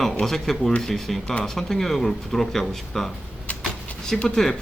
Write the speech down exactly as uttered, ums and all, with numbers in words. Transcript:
어색해 보일 수 있으니까 선택 영역을 부드럽게 하고 싶다. Shift F.